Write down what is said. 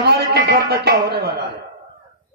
हमारी किस्मत में क्या होने वाला है।